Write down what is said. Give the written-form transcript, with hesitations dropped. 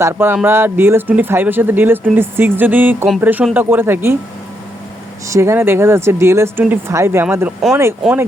তারপর আমরা DLS 25-এর সাথে DLS 26 যদি কম্পারিশনটা করে থাকি, সেখানে দেখা যাচ্ছে DLS 25-এ আমাদের অনেক অনেক।